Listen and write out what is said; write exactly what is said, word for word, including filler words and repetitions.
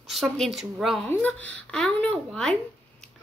Something's wrong. I don't know why.